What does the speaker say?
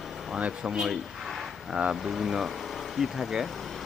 অনেক সময় বিভিন্ন কি থাকে।